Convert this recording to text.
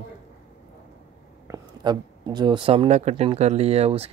अब जो सामना कटिंग कर लिया उसके।